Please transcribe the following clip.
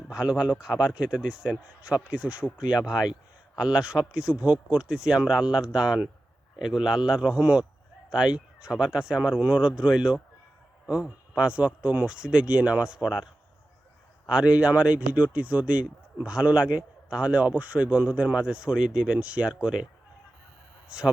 ভালো ভালো খাবার খেতে দিচ্ছেন, সব কিছু শুক্রিয়া ভাই। আল্লাহর সব কিছু ভোগ করতেছি আমরা, আল্লাহর দান, এগুলো আল্লাহর রহমত। তাই সবার কাছে আমার অনুরোধ রইল, পাঁচ ওয়াক্ত মসজিদে গিয়ে নামাজ পড়ার। আর আমার এই ভিডিওটি যদি ভালো লাগে তাহলে অবশ্যই বন্ধুদের মাঝে ছড়িয়ে দিবেন শেয়ার করে। সব।